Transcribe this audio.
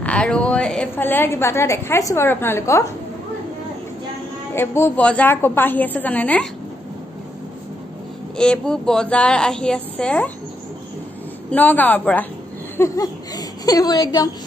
আৰু এইফালে কিবা এটা দেখাইছোঁ বাৰু আপোনালোকক। এইবোৰ বজাৰ ক'ৰ পৰা আহি আছে জানেনে? এইবোৰ বজাৰ আহি আছে নগাঁৱৰ পৰা। এইবোৰ একদম।